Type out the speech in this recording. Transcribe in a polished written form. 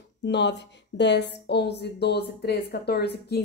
9, 10, 11, 12, 13, 14, 15.